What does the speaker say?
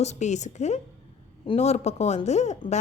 பீஸுக்கு இன்னொரு பக்கம் வந்து.